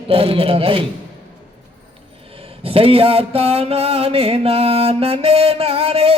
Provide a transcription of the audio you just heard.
தருகிறதை. செய்யாத்தானே நானே நானே.